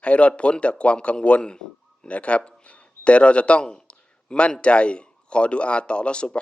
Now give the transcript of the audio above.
ให้รอดพ้นจากความกังวล นะครับ แต่เราจะต้อง มั่นใจขอดุอาต่ออัลลอฮฺซุบ